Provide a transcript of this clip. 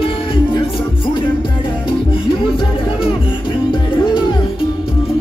Yimusa mukono.